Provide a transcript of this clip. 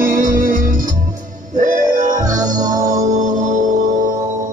Te amo.